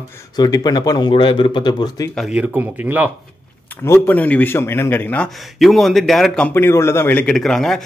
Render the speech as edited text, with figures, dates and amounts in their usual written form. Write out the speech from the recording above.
So depend upon உங்களோட விருப்பத்தை பொறுத்து அது இருக்கும். ஓகேங்களா? நோட் பண்ண வேண்டிய விஷயம் என்னன்னு கேட்டிங்கன்னா, இவங்க வந்து டைரக்ட் கம்பெனி ரோலில் தான் வேலைக்கு எடுக்கிறாங்க.